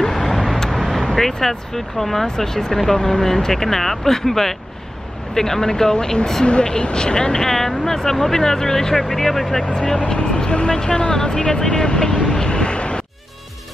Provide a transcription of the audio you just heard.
Grace has food coma, so she's gonna go home and take a nap. But I think I'm gonna go into H&M. So I'm hoping that was a really short video, but if you like this video, make sure you subscribe to my channel, and I'll see you guys later. Bye!